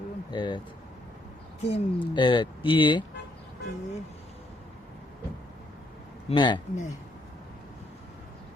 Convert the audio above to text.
Evet. Tim. Evet. İ. I. M. M.